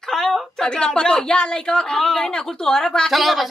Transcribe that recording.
खाओ। अभी तो पतो या लइकवा खा के गए ना, कुल तोहरा बाकी। चलो।